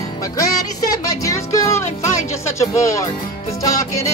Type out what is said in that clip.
My granny said, my dearest girl, and find you such a bore, 'cause talking